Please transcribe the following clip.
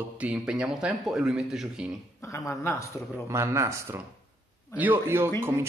Ti impegniamo tempo e lui mette giochini. Ah, ma a nastro proprio. Ma a nastro. Io Quindi?